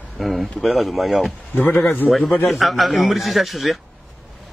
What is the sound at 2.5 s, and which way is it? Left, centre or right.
Speech, centre.